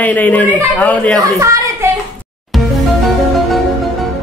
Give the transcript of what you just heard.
नहीं नहीं नहीं नहीं, आओ नहीं, आप नहीं। रहे थे।